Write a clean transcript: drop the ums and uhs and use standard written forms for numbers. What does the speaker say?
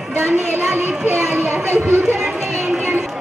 దాన్ని ఎలా లీడ్ చేయాలి, అసలు ఫ్యూచర్ అంటే ఏంటి అని.